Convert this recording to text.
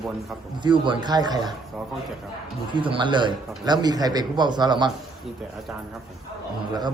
บนครับผม ที่อุบลค่ายใครอ่ะ สอก้องเจ็ดครับ อยู่ที่ตรงนั้นเลย ครับผม แล้วมีใครเป็นผู้ป้องซ้อมเรามั่ง มีแต่อาจารย์ครับผม แล้วก็